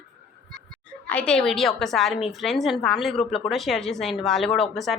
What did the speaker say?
అయితే ఈ వీడియో ఒక్కసారి మీ friends and family గ్రూప్లో కూడా షేర్ చేసేయండి. వాళ్ళు కూడా ఒక్కసారి.